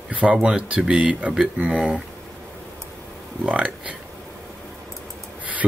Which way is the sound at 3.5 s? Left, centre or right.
Centre.